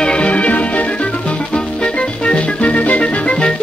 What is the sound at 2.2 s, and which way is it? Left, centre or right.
Music, left.